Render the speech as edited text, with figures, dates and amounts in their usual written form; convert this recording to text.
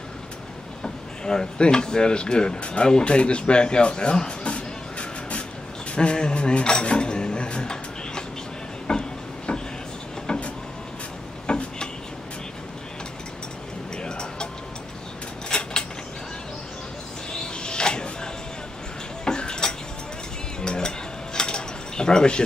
I think that is good. I will take this back out now. Yeah. Shit. Yeah. I probably should.